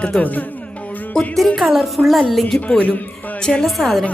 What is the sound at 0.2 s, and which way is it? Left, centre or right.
Music, left.